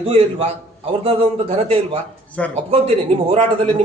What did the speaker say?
ಇದು ಇಲ್ವಾ? ಅವ್ರದ್ದಾದ ಒಂದು ಘನತೆ ಇಲ್ವಾ? ಸರ್. ಒಪ್ಕೊಂತೀನಿ, ನಿಮ್ಮ ಹೋರಾಟದಲ್ಲಿ.